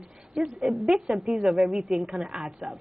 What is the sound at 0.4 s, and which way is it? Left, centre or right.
A woman's voice, right.